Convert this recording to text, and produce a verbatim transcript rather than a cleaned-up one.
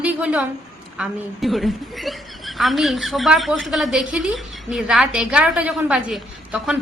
হলাম আমি। আমি সবার পোস্টগুলো দেখিলি নি, রাত এগারোটা যখন বাজে তখন।